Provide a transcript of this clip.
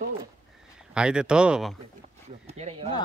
Hay de todo, va. Lo que quiere llevar.